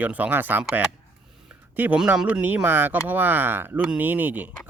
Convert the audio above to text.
ยน 2538 ที่ผมนำรุ่นนี้มาก็เพราะว่ารุ่นนี้นี่เ